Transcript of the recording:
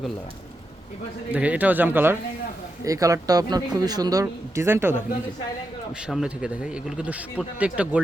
দেখেন এটাও জাম কালার, এই কালারটাও আপনার খুবই সুন্দর, ডিজাইনটাও দেখেন, এই যে সামনে থেকে দেখাই, এগুলো কিন্তু প্রত্যেকটা।